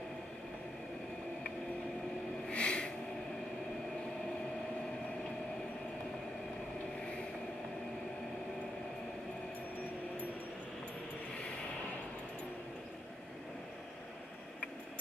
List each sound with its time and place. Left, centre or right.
2.5 s snort: left